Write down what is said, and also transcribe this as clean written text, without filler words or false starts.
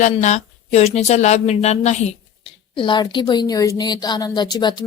महिलांना योजनेचा लाभ मिळणार नाही. लाडकी बहीण योजनेत आनंदाची बातमी.